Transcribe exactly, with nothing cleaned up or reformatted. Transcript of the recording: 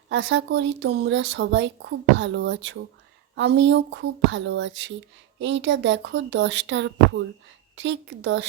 আশা করি তোমরা সবাই খুব ভালো আছো, আমিও খুব ভালো আছি। এইটা দেখো দশটার ফুল, ঠিক দশ।